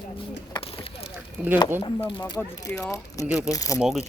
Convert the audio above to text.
은결군, 한번 먹어줄게요. 은결군 다 먹이.